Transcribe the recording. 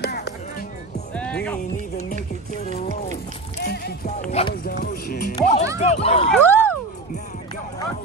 We ain't even make it to the room. She thought it was the ocean. Woo!